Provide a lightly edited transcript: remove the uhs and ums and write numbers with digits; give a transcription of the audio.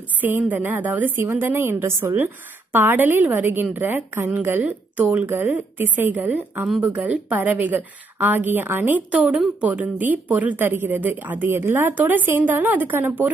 சேந்தன, அதாவது சிவந்தன என்ற சொல் பாடலில் வருகின்ற கண்கள், தோள்கள், திசைகள், அம்புகள், பறவைகள் ஆகிய அனைத்தோடும் பொருந்தி பொருள் தருகிறது. அது எல்லாத்தோட சேர்ந்தாலும் அதுக்கான பொருள்.